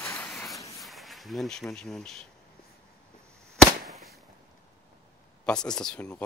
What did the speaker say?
Mensch, Mensch, Mensch. Was ist das für ein